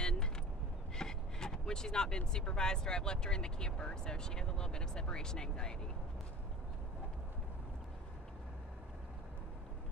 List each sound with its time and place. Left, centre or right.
0.0 s vehicle: centre
0.9 s speech: centre